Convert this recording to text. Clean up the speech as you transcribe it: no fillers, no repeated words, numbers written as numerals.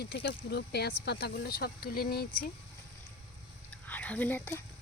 থেকে পুরো পেঁয়াজ পাতাগুলো সব তুলে নিয়েছি। আর হবে না তো।